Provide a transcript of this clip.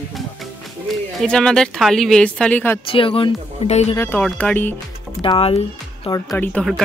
এই যে আমাদের থালি, ভেজ থালি খাচ্ছি এখন। এটাই সেটা তরকারি, ডাল, তরকারি।